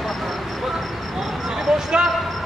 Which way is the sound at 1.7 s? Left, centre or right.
Centre.